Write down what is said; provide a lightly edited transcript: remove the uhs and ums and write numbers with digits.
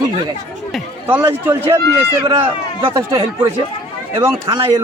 হয়ে গেছে। তল্লাশি চলছে, বিএসএফরা যথেষ্ট হেল্প করেছে এবং থানায় এলো।